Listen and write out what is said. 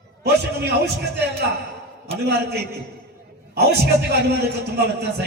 ಬಹುಶಃ ನಮಗೆ ಅವಶ್ಯಕತೆ ಅಲ್ಲ, ಅನಿವಾರ್ಯತೆ ಇತ್ತು. ಅವಶ್ಯಕತೆಗೂ ಅನಿವಾರ್ಯತೆ ತುಂಬಾ ವ್ಯತ್ಯಾಸ.